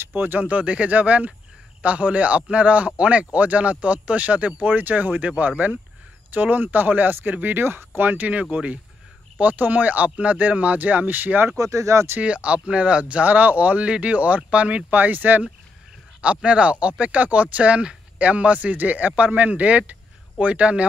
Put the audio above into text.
পর্যন্ত দেখে যাবেন, তাহলে আপনারা অনেক অজানা তথ্যের সাথে পরিচয় হইতে পারবেন। চলুন তাহলে আজকের ভিডিও কন্টিনিউ করি। প্রথমে আপনাদের মাঝে আমি শেয়ার করতে যাচ্ছি, আপনারা যারা already work permit পাইছেন, আপনারা অপেক্ষা করছেন এম্বাসি যে অ্যাপার্টমেন্ট ডেট ওইটা নেওয়া।